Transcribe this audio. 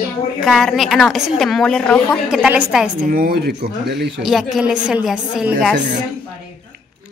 Carne, ah no, es el de mole rojo. ¿Qué tal está este? Muy rico, delicioso. Y aquel es el de acelgas. De acelga.